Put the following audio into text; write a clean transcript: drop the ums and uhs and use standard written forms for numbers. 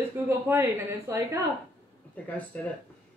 Just Google plane and it's like, oh. The ghost did it.